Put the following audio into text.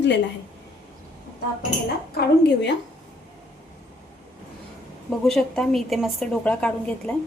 शिजलेला आहे. आता आपण याला काढून घेऊया. बघू शकता, मी इथे मस्त ढोकळा काढून घेतलाय.